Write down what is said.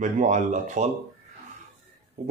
مجموعة للأطفال.